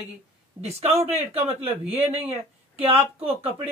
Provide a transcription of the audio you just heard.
Discount rate का मतलब ये नहीं है कि आपको कपड़े।